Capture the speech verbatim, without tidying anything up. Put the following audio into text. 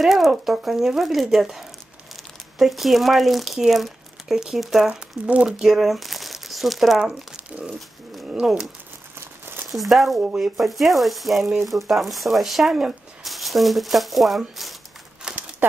Вот так они выглядят. Такие маленькие какие-то бургеры с утра, ну, здоровые поделать, я имею в виду там с овощами, что-нибудь такое.